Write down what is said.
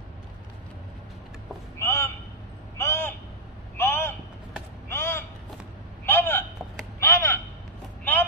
Mom! Mom! Mom! Mom! Mama! Mama! Mama!